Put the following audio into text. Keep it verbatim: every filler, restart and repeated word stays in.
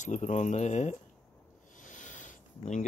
Slip it on there. And then